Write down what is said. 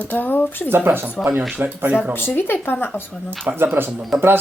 No to przywitaj osła. Zapraszam, panie ośle, panie krowo. Przywitaj pana osła, no. Zapraszam do mnie. Zapraszam.